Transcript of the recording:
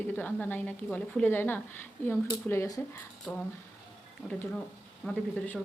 তো আন্দা নাই না কি বলে, ফুলে যায় না, এই অংশ ফুলে গেছে। তো ওটার জন্য আমাদের ভিতরে সব।